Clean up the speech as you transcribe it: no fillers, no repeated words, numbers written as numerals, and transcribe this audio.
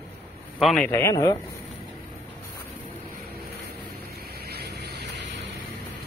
Con này rẻ nữa.